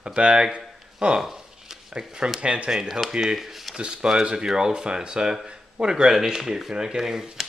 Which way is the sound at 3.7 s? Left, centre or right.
Centre.